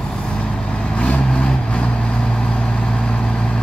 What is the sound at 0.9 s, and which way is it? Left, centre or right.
Vehicle, left.